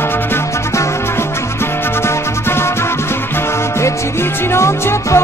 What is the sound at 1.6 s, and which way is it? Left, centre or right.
Music, left.